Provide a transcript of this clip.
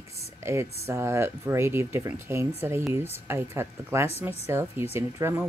It's a variety of different canes that I use. I cut the glass myself using a Dremel.